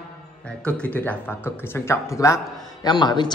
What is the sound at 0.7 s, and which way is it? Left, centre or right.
A man's voice, centre.